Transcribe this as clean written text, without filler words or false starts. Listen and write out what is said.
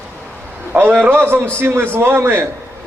Але разом всі ми з вами.